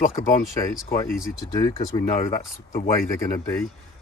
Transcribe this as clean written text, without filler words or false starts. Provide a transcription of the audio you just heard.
Bloc of Banchet, it's quite easy to do because we know that's the way they're going to be.